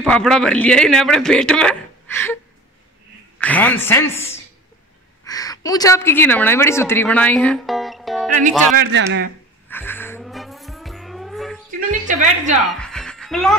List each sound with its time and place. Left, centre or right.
0.0 s speech: centre
3.3 s speech: centre
5.2 s a woman's voice: centre
8.4 s a man's voice: right
9.7 s music: centre
12.1 s a woman's voice: centre
12.6 s music: centre